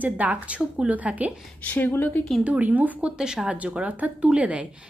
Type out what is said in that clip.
যে দাগ ছোপগুলো থাকে সেগুলোকে কিন্তু রিমুভ করতে সাহায্য করে, অর্থাৎ তুলে দেয়।